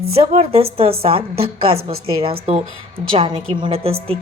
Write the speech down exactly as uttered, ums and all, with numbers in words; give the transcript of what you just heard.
जबरदस्त असा धक्काच बसलेला असतो. जानकी म्हणत असते.